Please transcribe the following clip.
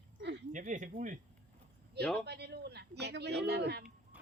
เสียบดิเสียบปูดิ เดี๋ยวไปในรูน่ะ เดี๋ยวก็ไม่ได้รู ทำ